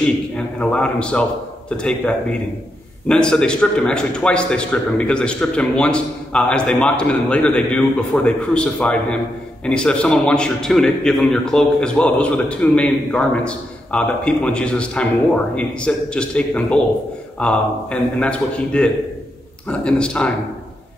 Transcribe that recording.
Cheek and allowed himself to take that beating. And then it said they stripped him. Actually, twice they stripped him, because they stripped him once as they mocked him, and then later they do before they crucified him. And he said, if someone wants your tunic, give them your cloak as well. Those were the two main garments that people in Jesus' time wore. He said, just take them both. And that's what he did in this time.